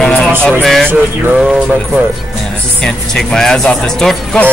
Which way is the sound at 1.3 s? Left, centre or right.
Centre.